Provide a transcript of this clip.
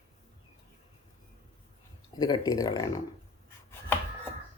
ഇത് കട്ട് ചെയ്ത് കളയണം.